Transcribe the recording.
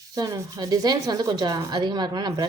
So designs வந்து கொஞ்சம் அதிகமாக இருக்கனால நான் ப்ரஷ்.